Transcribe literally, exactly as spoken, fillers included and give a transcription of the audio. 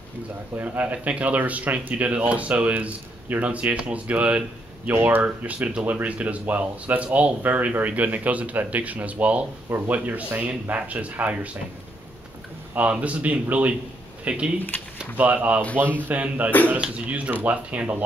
Exactly. And I, I think another strength you did also is your enunciation was good, your your speed of delivery is good as well. So that's all very, very good, and it goes into that diction as well, where what you're saying matches how you're saying it. Um, this is being really picky, but uh, one thing that I noticed is you used your left hand a lot.